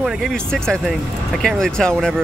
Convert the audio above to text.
I gave you 6, I think. I can't really tell whenever.